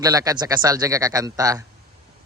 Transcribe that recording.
Lalakad sa kasal, dyan ka kakanta.